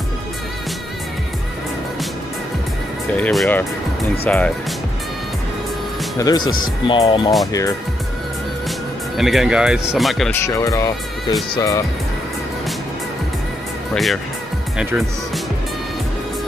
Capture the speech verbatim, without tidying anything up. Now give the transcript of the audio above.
Okay, here we are inside. Now there's a small mall here. And again, guys, I'm not gonna show it all because uh, right here, entrance.